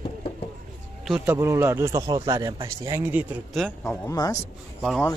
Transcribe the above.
To'rtta balonlar, do'stlar, holatlari ham почти yangidek turibdi. Yomon emas. Balon.